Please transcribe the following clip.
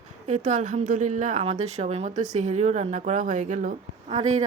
এই তো আলহামদুলিল্লাহ আমাদের সবাই মতো সেহেরিও রান্না করা হয়ে গেল। আর এই।